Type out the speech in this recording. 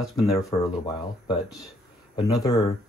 That's been there for a little while, but another